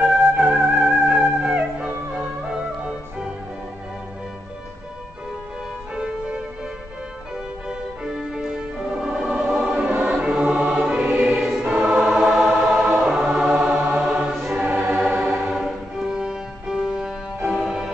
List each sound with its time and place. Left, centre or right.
0.0 s music: centre
7.6 s music: centre
11.3 s choir: centre
12.8 s choir: centre
14.5 s choir: centre
15.0 s music: centre